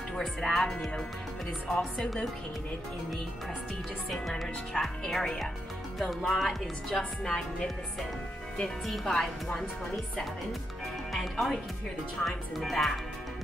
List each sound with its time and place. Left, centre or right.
0.2 s a woman's voice: centre
4.7 s a woman's voice: centre
5.1 s a woman's voice: centre
8.6 s a woman's voice: centre
11.1 s speech: centre